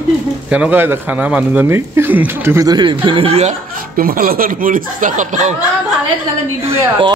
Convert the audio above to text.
কেনেকুৱা হৈছে খানা মানুহজনী? তুমি যদি ৰিভিউ নিদিয়া, তোমাৰ লগত মোৰ ৰিষ্টা খতম। ভালে তেতিয়াহ'লে নিদোৱে আৰু।